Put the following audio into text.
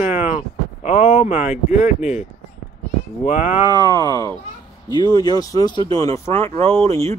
Now, oh my goodness. Wow. You and your sister doing a front roll and you.